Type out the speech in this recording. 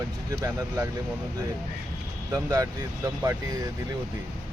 वंचितचे banner लागले म्हणून जे दमबाटी दिली होती.